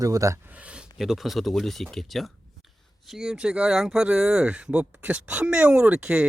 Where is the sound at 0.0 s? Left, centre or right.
Right.